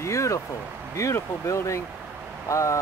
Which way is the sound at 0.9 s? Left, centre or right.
Left.